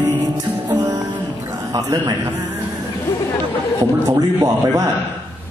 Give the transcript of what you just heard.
เอาเริ่มใหม่ครับ ผมลืมบอกไปว่า